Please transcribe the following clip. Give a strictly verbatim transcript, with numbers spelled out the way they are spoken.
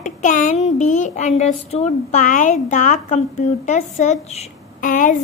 Can be understood by the computer, such as.